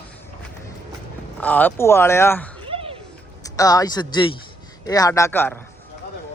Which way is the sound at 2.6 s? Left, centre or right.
Centre.